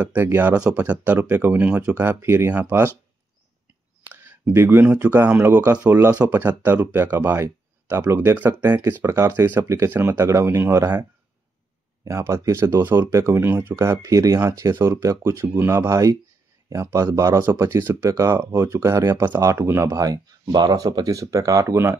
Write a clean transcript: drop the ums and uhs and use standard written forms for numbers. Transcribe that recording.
सकते हैं 1175 रुपये का विनिंग हो चुका है। फिर यहाँ पास बिग विन हो चुका है हम लोगों का 1675 रुपये का भाई। तो आप लोग देख सकते हैं किस प्रकार से इस एप्लीकेशन में तगड़ा विनिंग हो रहा है। यहाँ पर फिर से 200 रुपये का विनिंग हो चुका है। फिर यहाँ 600 रुपया कुछ गुना भाई, यहाँ पास 1225 रुपये का हो चुका है। और यहाँ पास 8 गुना भाई, 1225 रुपये का 8 गुना।